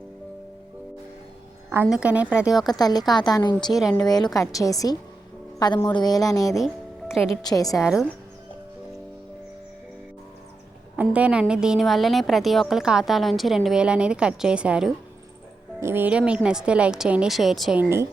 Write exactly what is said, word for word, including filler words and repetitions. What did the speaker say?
అందుకనే ప్రతి ఒక్క తల్లి ఖాతా నుంచి రెండు వేలు కట్ చేసి పదమూడు వేలు అనేది క్రెడిట్ చేశారు. అంతేనండి, దీనివల్లనే ప్రతి ఒక్కరి ఖాతాలోంచి రెండు వేలు అనేది కట్ చేశారు. ఈ వీడియో మీకు నచ్చితే లైక్ చేయండి, షేర్ చేయండి.